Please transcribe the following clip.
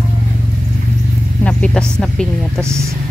Napitas na pinya. Tas